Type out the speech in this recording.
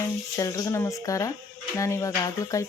Friends, ಎಲ್ರಿಗೂ ನಮಸ್ಕಾರ. ನಾನಿವಾಗ ಹಾಗಲಕಾಯಿ.